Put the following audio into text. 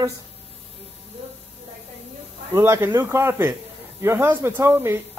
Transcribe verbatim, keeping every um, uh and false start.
It looks like a new carpet. Look like a new carpet. Your husband told me.